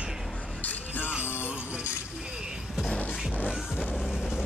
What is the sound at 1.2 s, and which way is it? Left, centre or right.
Music, left.